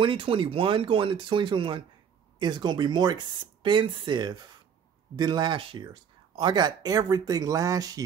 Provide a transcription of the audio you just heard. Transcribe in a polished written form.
2021, going into 2021, is going to be more expensive than last year's. I got everything last year.